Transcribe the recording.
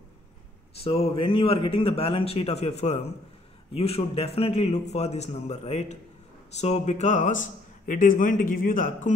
So when you are getting the balance sheet of your firm, you should definitely look for this number, right? So because it is going to give you the